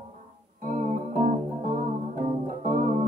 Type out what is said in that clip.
(no speech)